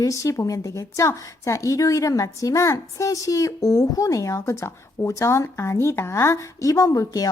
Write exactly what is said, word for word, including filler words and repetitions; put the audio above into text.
일시 보면 되겠죠? 자, 일요일은 맞지만 세 시 오후네요. 그죠? 오전 아니다. 이 번 볼게요.